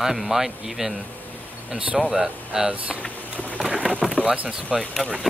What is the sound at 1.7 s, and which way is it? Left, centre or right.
Speech, right.